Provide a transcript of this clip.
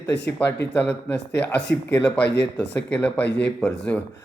तशी पार्टी चालत नसते, अशी केलं पाहिजे, तसं केलं पाहिजे.